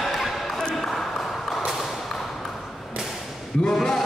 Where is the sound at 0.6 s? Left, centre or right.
Centre.